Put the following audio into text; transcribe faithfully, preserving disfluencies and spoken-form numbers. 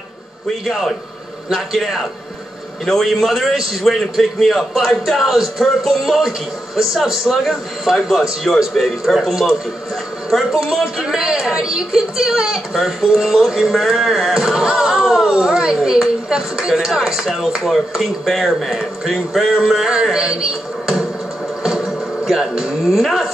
Where you going? Knock it out. You know where your mother is? She's waiting to pick me up. Five dollars, Purple Monkey. What's up, Slugger? Five bucks, yours, baby. Purple Monkey. Purple Monkey All right, Man. Artie, you can do it. Purple Monkey Man. Oh, all right, baby. That's a good start. Gonna have to settle for Pink Bear Man. Pink Bear Man. Come on, baby. Got nothing.